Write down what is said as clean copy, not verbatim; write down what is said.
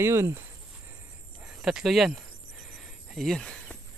Ayun. Tatlo yan. Ayun.